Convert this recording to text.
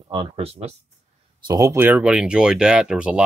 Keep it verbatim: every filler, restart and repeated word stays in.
on Christmas. So hopefully everybody enjoyed that. There was a lot.